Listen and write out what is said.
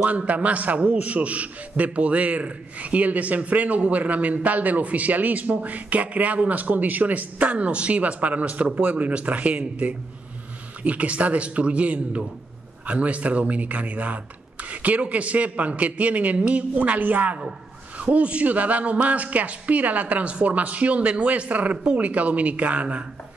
Aguanta más abusos de poder y el desenfreno gubernamental del oficialismo que ha creado unas condiciones tan nocivas para nuestro pueblo y nuestra gente y que está destruyendo a nuestra dominicanidad. Quiero que sepan que tienen en mí un aliado, un ciudadano más que aspira a la transformación de nuestra República Dominicana.